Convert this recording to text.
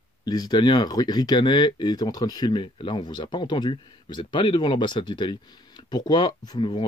Les Italiens ricanaient et étaient en train de filmer. Là, on vous a pas entendu. Vous n'êtes pas allé devant l'ambassade d'Italie. Pourquoi vous ne vous